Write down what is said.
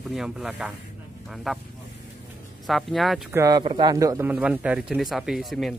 Yang belakang mantap. Sapinya juga bertanduk teman-teman, dari jenis sapi simental.